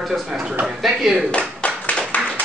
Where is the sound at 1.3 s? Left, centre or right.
Left.